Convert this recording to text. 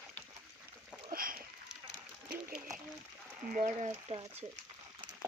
বড় একটা আছে।